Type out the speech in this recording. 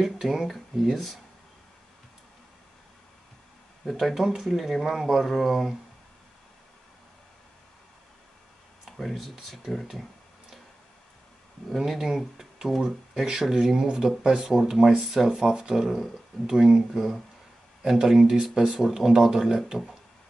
Thing is that I don't really remember where is it, security, needing to actually remove the password myself after entering this password on the other laptop.